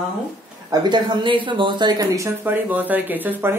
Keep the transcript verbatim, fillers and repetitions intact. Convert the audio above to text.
हूँ। अभी तक हमने इसमें बहुत सारी कंडीशंस पढ़ी, बहुत सारे केसेस पढ़े।